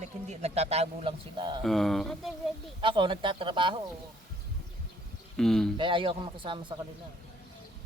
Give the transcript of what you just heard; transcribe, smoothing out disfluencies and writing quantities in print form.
Hindi, nagtatago lang sila. Oo. Ako, nagtatrabaho. Kaya ayoko makisama sa kanila.